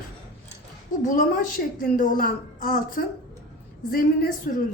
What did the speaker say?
Bu bulamaç şeklinde olan altın zemine sürüldü.